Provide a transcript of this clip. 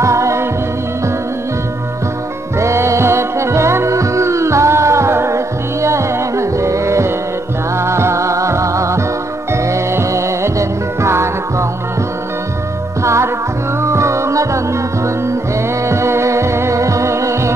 Bethlehem arsi eng leta Eden khan kong har chung a don chun e.